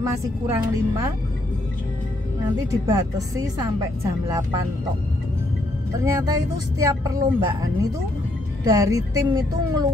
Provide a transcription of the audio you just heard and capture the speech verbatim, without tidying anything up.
Masih kurang lima, nanti dibatasi sampai jam delapan tok. Ternyata itu setiap perlombaan itu dari tim itu.